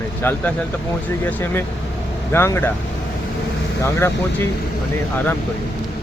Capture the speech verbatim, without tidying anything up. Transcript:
ચાલતા ચાલતા પહોંચી ગયા છે અમે ગાંગડા. ગાંગડા પહોંચી અને આરામ કર્યો.